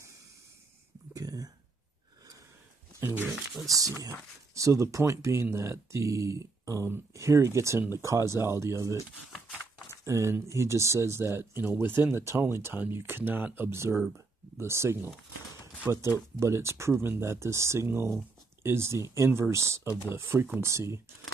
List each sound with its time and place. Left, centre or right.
1.1 s a sound: right
3.0 s speech: right
4.0 s speech: right
10.0 s speech: right